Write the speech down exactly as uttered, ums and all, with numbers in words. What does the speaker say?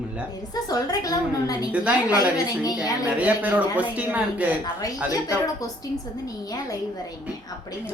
இல்லை. பெருசா சொல்றதுக்கெல்லாம் ஒண்ணும் இல்ல. நீங்க ஏன் இதுதான் எங்களோட live வரீங்க, reason. ஏன் live வரீங்க, நிறைய பேரோட ஏன் live வரீங்க? question ஆ இருக்கு. அதுக்கு தான் நிறைய பேரோட கொஸ்டின்ஸ் வந்து நீங்க ஏன் லைவ் வரீங்க அப்படிங்கிற.